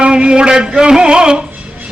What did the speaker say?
முடக்கம்.